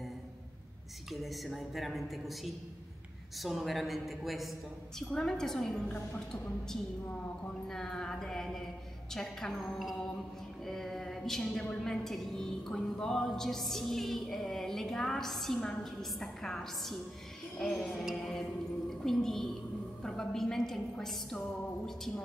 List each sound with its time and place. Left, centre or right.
1.1 s a woman's voice: centre
5.9 s a woman's voice: centre
6.7 s a woman's voice: centre